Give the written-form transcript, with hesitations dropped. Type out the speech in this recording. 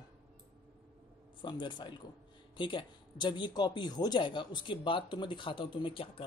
Firmware file को, ठीक है। जब ये कॉपी हो जाएगा उसके बाद तुम्हें दिखाता हूँ तुम्हें क्या करना।